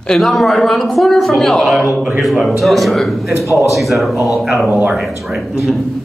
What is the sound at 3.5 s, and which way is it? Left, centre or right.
Speech, left.